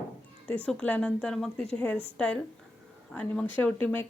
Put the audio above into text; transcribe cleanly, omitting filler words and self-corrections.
ते सुकल्यानंतर मग तिची हेअरस्टाईल आणि मग शेवटी मेकअप.